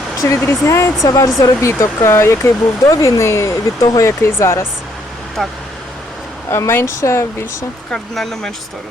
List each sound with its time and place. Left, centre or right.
0.3 s speech: left
5.4 s speech: centre
6.5 s speech: left
7.9 s speech: centre